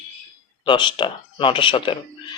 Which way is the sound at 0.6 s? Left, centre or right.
Centre.